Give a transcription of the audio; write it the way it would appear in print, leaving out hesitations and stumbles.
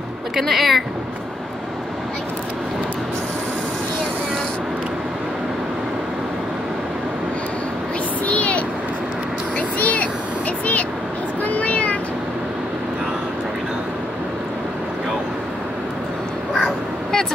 Look in the air. I see it now. I see it. I see it. I see it. He's going to land. Nah, probably not. Going. It's